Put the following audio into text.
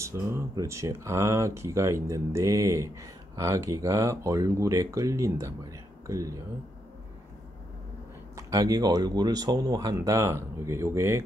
그렇지. 아기가 있는데 아기가 얼굴에 끌린단 말이야. 끌려. 아기가 얼굴을 선호한다. 요게.